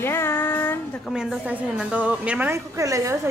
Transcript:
Julián está comiendo, está desayunando. Mi hermana dijo que le dio desayuno.